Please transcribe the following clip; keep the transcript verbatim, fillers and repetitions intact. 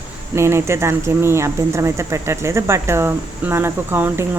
నేనైతే దానికి ఏమీ అభ్యంతరం అయితే పెట్టట్లేదు. బట్ మనకు కౌంటింగ్.